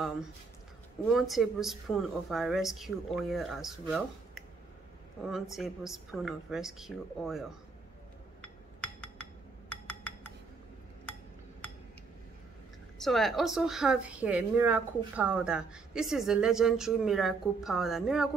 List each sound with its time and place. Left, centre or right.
1.1 s speech: centre
8.4 s clink: centre
13.0 s speech: centre